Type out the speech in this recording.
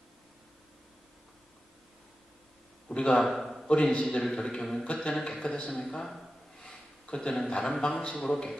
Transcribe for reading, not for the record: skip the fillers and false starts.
우리가 어린 시절을 돌이켜보면 그때는 깨끗했습니까? 그때는 다른 방식으로 깨끗.